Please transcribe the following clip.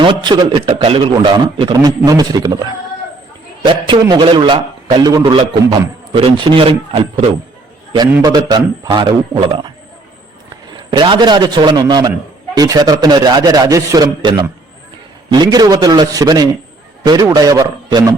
നോച്ചുകൾ ഇട്ട കല്ലുകൾ കൊണ്ടാണ് ഇത് നിർമ്മിച്ചിരിക്കുന്നത്. ഏറ്റവും മുകളിലുള്ള കല്ലുകൊണ്ടുള്ള കുംഭം ഒരു എഞ്ചിനീയറിംഗ് അത്ഭുതവും 80 ടൺ ഭാരവും ഉള്ളതാണ്. രാജരാജ ചോളൻ ഒന്നാമൻ ഈ ക്ഷേത്രത്തിന് രാജരാജേശ്വരം എന്നും ലിംഗരൂപത്തിലുള്ള ശിവനെ പെരുവുടയവർ എന്നും